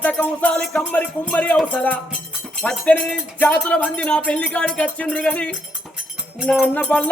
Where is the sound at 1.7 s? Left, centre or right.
Left.